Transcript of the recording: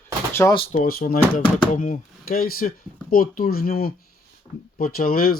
Часто, ось вона йде в такому кейсі потужному, почали.